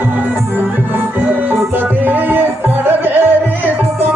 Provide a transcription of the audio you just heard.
సుతతి ఇక్కడ చేరి.